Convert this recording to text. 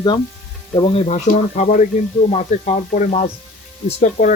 এবং এই ভাসমান খাবারে কিন্তু মাছে খাওয়ার পরে মাছ স্টক করার।